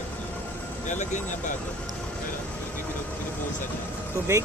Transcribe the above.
Nilalagyan niya bago. Kaya binubuhusan niya. Tubig?